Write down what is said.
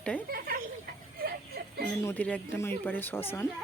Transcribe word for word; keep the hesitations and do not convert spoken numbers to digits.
মানে নদীর একদম ওই পারে শ্মশান।